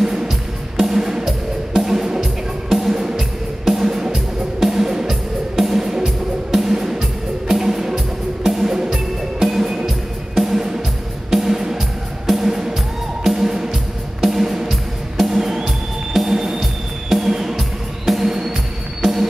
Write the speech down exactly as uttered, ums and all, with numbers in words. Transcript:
(no speech)